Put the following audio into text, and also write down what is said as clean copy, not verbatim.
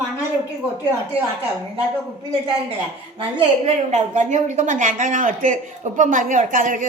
മണ്ണാലൊട്ടി കൊട്ടി നട്ടി നാട്ടാവും. ഇല്ലാത്ത കുപ്പിയിലിട്ടാലുണ്ടല്ല നല്ല എരിവുണ്ടാവും. കഞ്ഞി കുടിക്കുമ്പോൾ രണ്ടെണ്ണം എടുത്ത് ഉപ്പം പറഞ്ഞ് കൊടുക്കാതെ.